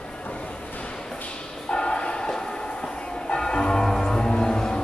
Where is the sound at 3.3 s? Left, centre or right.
Centre.